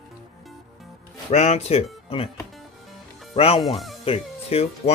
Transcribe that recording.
Round 2. I mean, round 1, 3, 2, 1.